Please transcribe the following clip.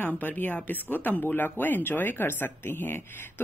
नाम पर भी आप इसको तंबोला को एंजॉय कर सकते हैं। तो।